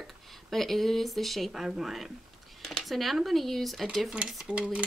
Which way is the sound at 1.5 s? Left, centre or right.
Centre.